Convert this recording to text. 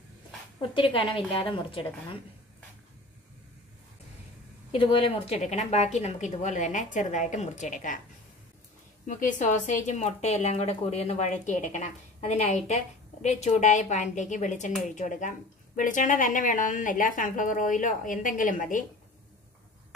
ഒത്തിരി കനമില്ലാതെ മുറിച്ചെടുക്കണം. ഇതുപോലെ മുറിച്ചെടുക്കണം. ബാക്കി നമുക്ക് ഇതുപോലെ തന്നെ ചെറുതായിട്ട് മുറിച്ചെടുക്കാം. നമുക്ക് ഈ സോസേജും മുട്ടയെല്ലാം കൂടെ കൂടി ഒന്ന് വഴറ്റിയെടുക്കണം. അതിനായിട്ട് ഒരു ചൂടായ പാനിലേക്ക് വെളിച്ചെണ്ണ ഒഴിച്ചു കൊടുക്കാം. വെളിച്ചെണ്ണ തന്നെ വേണമെന്നില്ല, സൺഫ്ലവർ ഓയിലോ എന്തെങ്കിലും മതി.